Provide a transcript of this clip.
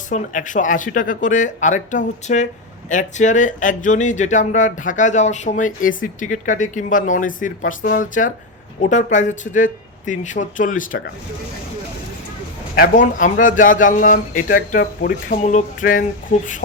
180 টাকা করে। আরেকটা হচ্ছে এক চেয়ারে একজনই, যেটা আমরা ঢাকা যাওয়ার সময় এসির টিকিট কাটি কিংবা নন এসির পার্সোনাল চেয়ার, ওটার প্রাইস হচ্ছে যে 340 টাকা। এবং আমরা যা জানলাম, এটা একটা পরীক্ষামূলক ট্রেন, খুব।